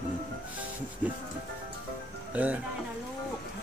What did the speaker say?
เออ ไม่ได้นะลูก